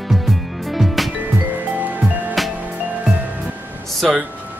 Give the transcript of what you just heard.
So